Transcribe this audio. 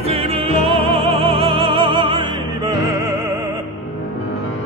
Im Leibe.